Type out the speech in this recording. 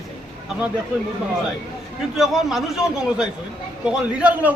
আপনারা দেখছেন বহুত মানুষ নাই, কিন্তু এখন মানুষ যখন কংগ্রেস আইছেন তখন লিডারগুলো।